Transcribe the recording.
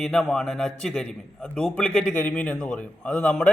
ഇനമാണ് നച്ച് കരിമീൻ. അത് ഡ്യൂപ്ലിക്കേറ്റ് കരിമീൻ എന്ന് പറയും. അത് നമ്മുടെ